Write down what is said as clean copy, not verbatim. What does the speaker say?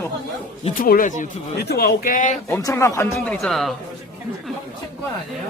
유튜브 올려야지, 유튜브. 유튜브 오케이. 엄청난 관중들 있잖아. 친구 아니에요?